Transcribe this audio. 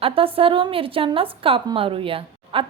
आता सर्व मिरच्यांनाच काप मारूया. आता.